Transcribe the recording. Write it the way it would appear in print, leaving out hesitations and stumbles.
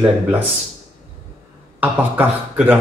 Apakah